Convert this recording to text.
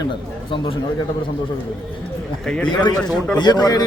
ഉണ്ടായിരുന്നു. സന്തോഷം, അത് കേട്ടപ്പോൾ ഒരു സന്തോഷമൊക്കെ തോന്നി. കയ്യടിക്കാനുള്ള ഷോട്ടുകൾ. തിയേറ്റർ.